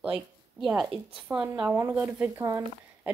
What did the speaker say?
Like, yeah, it's fun. I want to go to VidCon. I